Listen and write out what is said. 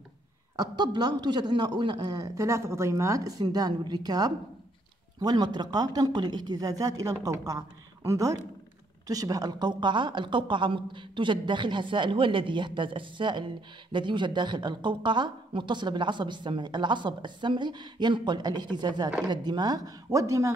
الطبلة توجد عندنا ثلاث عظيمات، السندان والركاب والمطرقة، تنقل الاهتزازات إلى القوقعة. انظر، تشبه القوقعة. القوقعة توجد داخلها سائل هو الذي يهتز، السائل الذي يوجد داخل القوقعة متصلة بالعصب السمعي. العصب السمعي ينقل الاهتزازات إلى الدماغ، والدماغ.